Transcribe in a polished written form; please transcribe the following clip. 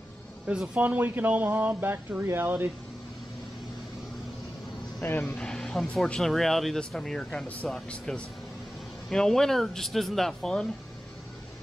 It was a fun week in Omaha, back to reality. And unfortunately, reality this time of year kind of sucks because, you know, winter just isn't that fun.